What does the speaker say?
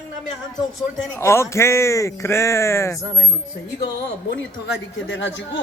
라면 한 통 쏠 테니까. 오케이, 그래. 사랑해 주세요. 이거 모니터가 이렇게 돼가지고.